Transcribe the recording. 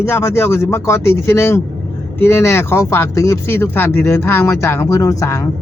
ญญาพาเที่ยวก็สิมาเกาะติดอีกทีนึง ที่แน่ๆ ขอฝากถึง FC ทุกท่านที่เดินทางมาจากอำเภอโนนสัง